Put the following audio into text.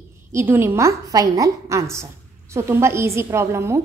ಇದು ನಿಮ್ಮ final answer. So ತುಂಬ ಈಸಿ ಪ್ರಾಬ್ಲಮ್ಮು.